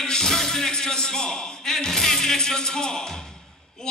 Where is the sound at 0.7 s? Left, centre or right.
Left.